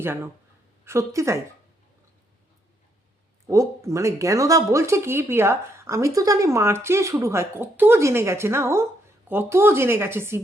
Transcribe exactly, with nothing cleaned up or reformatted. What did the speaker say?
জানো, সত্যি তাই। ও মানে জ্ঞানদা বলছে কি, পিয়া আমি তো জানি মার্চে শুরু হয়। কত জেনে গেছে না ও, কত জেনে গেছে।